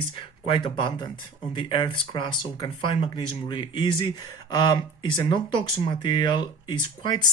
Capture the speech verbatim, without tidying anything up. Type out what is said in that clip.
Quite abundant on the Earth's crust, so we can find magnesium really easy. Um, it's a non-toxic material, it's quite